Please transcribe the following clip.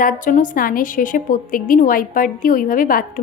যার জন্য স্নানের শেষে প্রত্যেক দিন ওয়াইপার দিয়ে ওইভাবে বাথরুম।